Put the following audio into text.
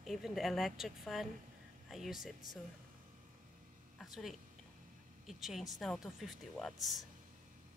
Even the electric fan, I use it. So actually it changed now to 50 watts.